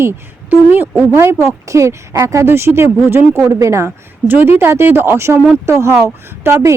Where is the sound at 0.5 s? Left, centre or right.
Right.